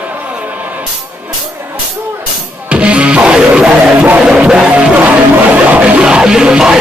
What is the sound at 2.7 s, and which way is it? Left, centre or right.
Music, centre.